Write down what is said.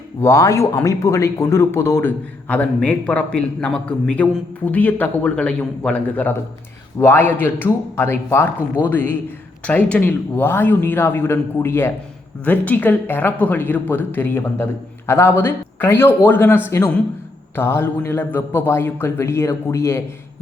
வாயு அமைப்புகளை கொண்டிருப்பதோடு அதன் மேற்பரப்பில் நமக்கு மிகவும் புதிய தகவல்களையும் வழங்குகிறது. வாயேஜர் 2 அதை பார்க்கும்போது ட்ரைட்டனில் வாயு நீராவியுடன் கூடிய வெர்டிகல் எரப்புகள் இருப்பது தெரிய வந்தது. அதாவது கிரையோ ஓல்கனஸ் எனும் தாழ்வு நில வெப்ப வாயுக்கள் வெளியேறக்கூடிய.